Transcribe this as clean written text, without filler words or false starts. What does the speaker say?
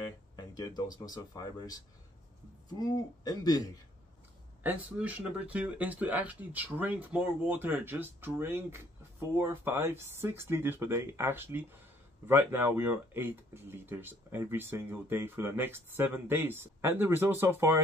And get those muscle fibers full and big. And solution number two is to actually drink more water. Just drink 4, 5, 6 liters per day. Actually, right now we are 8 liters every single day for the next 7 days. And the result so far